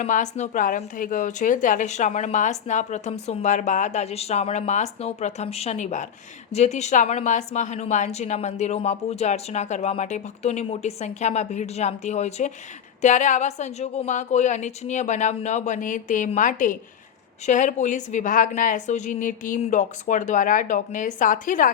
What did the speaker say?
માસનો પ્રારંભ થઈ ગયો છે, ત્યારે શ્રાવણ માસના પ્રથમ સોમવાર બાદ આજે શ્રાવણ માસનો પ્રથમ શનિવાર, જેથી શ્રાવણ માસમાં હનુમાનજીના મંદિરોમાં પૂજા અર્ચના કરવા માટે ભક્તોની મોટી સંખ્યામાં ભીડ જામતી હોય છે. ત્યારે આવા સંજોગોમાં કોઈ અનિચ્છનીય બનાવ ન બને તે માટે શહેર પોલીસ વિભાગના એસઓજીની team dog squad દ્વારા ડોગને સાથે રાખી.